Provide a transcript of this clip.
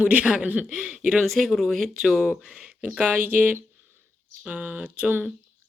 이런 색으로 했죠. 그러니까 이게 좀.